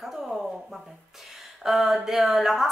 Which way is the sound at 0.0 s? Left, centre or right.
Centre.